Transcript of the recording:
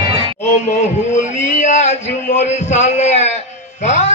O mohulia jhumor sale.